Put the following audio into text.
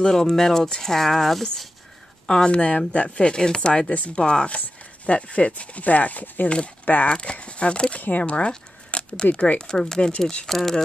Little metal tabs on them that fit inside this box that fits back in the back of the camera. It'd be great for vintage photos.